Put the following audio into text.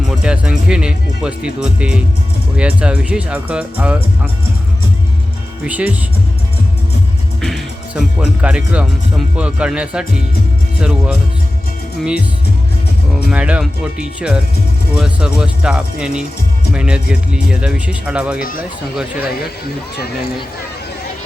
मोठ्या संख्येने उपस्थित होते व याचा विशेष संपन्न कार्यक्रम करण्यासाठी सर्व मिस, मॅडम व टीचर व सर्व स्टाफ यांनी मेहनत घेतली. याचा विशेष आढावा घेतला आहे संघर्ष रायगड न्यूज चॅनलने.